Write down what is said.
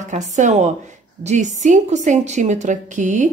Marcação, ó, de 5 centímetros aqui.